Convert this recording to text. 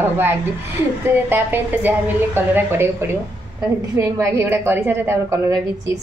ହେବ ଆଗେ। ତ ତା ପାଇଁ ତ ଯାହା ବି ହେଲେ କଲରା କରିବାକୁ ପଡ଼ିବ। ତ ସେଥିପାଇଁ ମୁଁ ଆଗେ ଏଗୁଡ଼ା କରିସାରେ, ତାପରେ କଲରା ବି ଚିପ୍ସ।